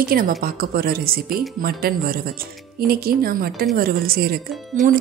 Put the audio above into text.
இன்றைக்கி நம்ம பார்க்க போகிற ரெசிபி மட்டன் வறுவல். இன்றைக்கி நான் மட்டன் வறுவல் செய்கிறதுக்கு 3